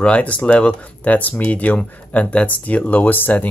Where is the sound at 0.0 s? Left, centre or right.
Left.